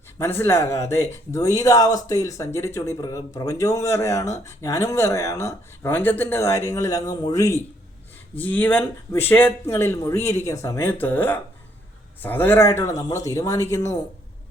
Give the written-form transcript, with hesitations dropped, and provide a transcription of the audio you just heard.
മനസ്സിലാകാതെ ദ്വൈതാവസ്ഥയിൽ സഞ്ചരിച്ചുകൊണ്ട് ഈ പ്രപഞ്ചവും വേറെയാണ്, ഞാനും വേറെയാണ്, പ്രപഞ്ചത്തിന്റെ കാര്യങ്ങളിൽ അങ്ങ് മുഴുകി ജീവൻ വിഷയങ്ങളിൽ മുഴുകിയിരിക്കുന്ന സമയത്ത് സാധകരായിട്ടുള്ള നമ്മൾ തീരുമാനിക്കുന്നു.